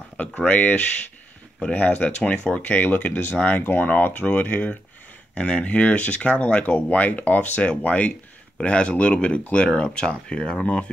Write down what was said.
A grayish, but it has that 24K looking design going all through it here. And then here it's just kind of like a white, offset white, but it has a little bit of glitter up top here. I don't know if